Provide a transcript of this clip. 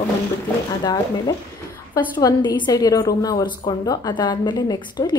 ಬಂದುಬಿಡ್ತೀನಿ. ಅದಾದಮೇಲೆ ಫಸ್ಟ್ ಒಂದು ಈ ಸೈಡ್ ಇರೋ ರೂಮ್ನ ಒರೆಸ್ಕೊಂಡು ಅದಾದಮೇಲೆ ನೆಕ್ಸ್ಟು.